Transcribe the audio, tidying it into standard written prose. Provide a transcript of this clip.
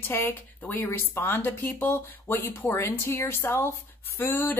Take, the way you respond to people, what you pour into yourself, food.